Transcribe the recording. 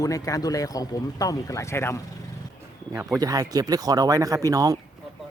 ในการดูแลของผมต้อมกระไหลชายดำ เนี่ยผมจะถ่ายเก็บ record เอาไว้นะครับพี่น้อง